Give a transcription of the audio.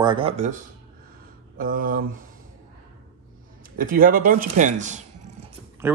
Where I got this. If you have a bunch of pens, here.